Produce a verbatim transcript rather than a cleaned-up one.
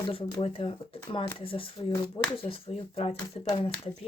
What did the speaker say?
Ви будете мати за свою роботу, за свою працю. Це певна стабільність.